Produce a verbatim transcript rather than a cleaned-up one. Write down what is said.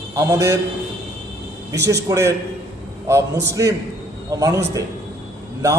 আমাদের বিশেষ করে মুসলিম মানুষদের।